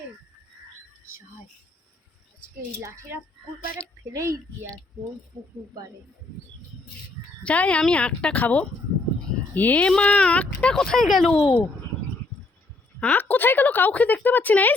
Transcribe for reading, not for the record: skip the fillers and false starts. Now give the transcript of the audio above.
যাই, আজকে এই লাঠিটা পুকুর পাড়ে ফেলেই দিয়ে আসবো, ওই পুকুর পাড়ে। যাই, আমি আখটা খাবো। এ মা, আখটা কোথায় গেল? আখ কোথায় গেল? কাউকে দেখতে পাচ্ছি না। এই।